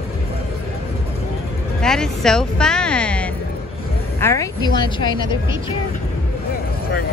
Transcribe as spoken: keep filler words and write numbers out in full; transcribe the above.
That is so fun. All right, do you wanna try another feature? Yeah, let's try one.